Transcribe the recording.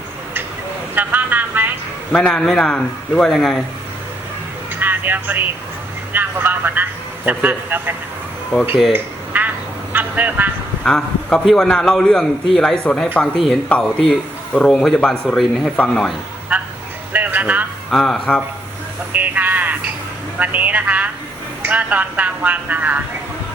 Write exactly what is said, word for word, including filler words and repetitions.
สัมภาษณ์นานไหม ไม่นานไม่นานหรือว่ายังไง อ่าเดี๋ยวพอดีนั่งเบาๆก่อนนะ โอเค สัมภาษณ์เขาไปนะ โอเค อ่ะทำเริ่มมา อ่ะก็พี่วรรณาเล่าเรื่องที่ไลฟ์สดให้ฟังที่เห็นเต่าที่โรงพยาบาลสุรินทร์ให้ฟังหน่อย อ่ะเริ่มแล้วเนาะ อ่าครับ โอเคค่ะ วันนี้นะคะ เมื่อตอนกลางวันนะคะ